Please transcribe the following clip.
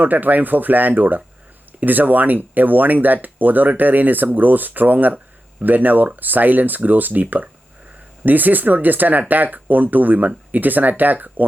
Not a triumph of law and order. It is a warning that authoritarianism grows stronger when our silence grows deeper. This is not just an attack on two women, it is an attack on